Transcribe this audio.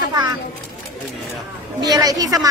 สภา มีอะไรที่สมา